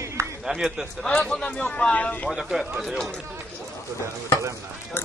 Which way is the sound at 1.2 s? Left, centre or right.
Centre.